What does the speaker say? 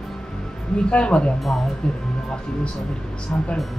2回まではまあある程度見逃して様子を見るけど、3回目で。